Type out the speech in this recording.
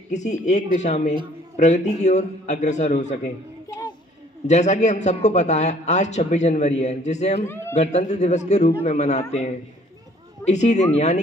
किसी एक दिशा में प्रगति की ओर अग्रसर हो सकें। जैसा कि हम सबको पता है, आज 26 जनवरी है, जिसे हम गणतंत्र दिवस के रूप में मनाते हैं। इसी दिन यानी।